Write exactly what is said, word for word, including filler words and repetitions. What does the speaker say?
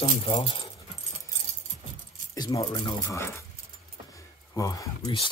Sand valve is motoring over. Well, we